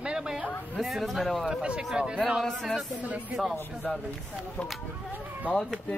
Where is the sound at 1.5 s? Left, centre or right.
Centre.